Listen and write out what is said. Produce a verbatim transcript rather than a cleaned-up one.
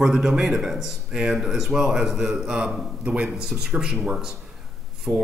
For the domain events, and as well as the, um, the way that the subscription works for.